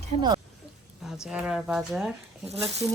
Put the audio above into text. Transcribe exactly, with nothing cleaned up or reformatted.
কেন বাজার আর বাজার, এগুলো কিনে।